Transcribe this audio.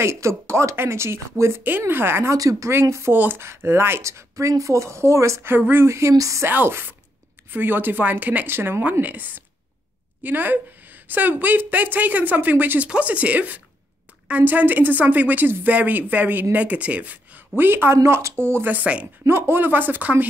The God energy within her and how to bring forth light, bring forth Horus Heru himself through your divine connection and oneness. You know? So they've taken something which is positive and turned it into something which is very, very negative. We are not all the same. Not all of us have come here.